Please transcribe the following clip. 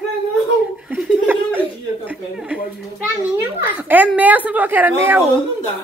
Não, não. Alergia, café, não pode não. Pra mim, eu gosto. É meu, você falou que era meu? Não, não dá.